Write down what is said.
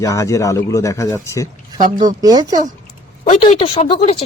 জাহাজের আলোগুলো দেখা যাচ্ছে। শব্দ পেয়েছো? ওই তো শব্দ করেছে।